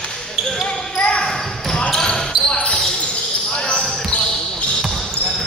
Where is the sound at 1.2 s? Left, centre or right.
Centre.